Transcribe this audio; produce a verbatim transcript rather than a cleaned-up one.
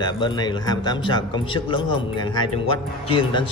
Là bên này là hai mươi tám sào, công suất lớn hơn một nghìn hai trăm oát, chuyên đánh.